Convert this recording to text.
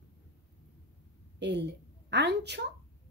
El ancho.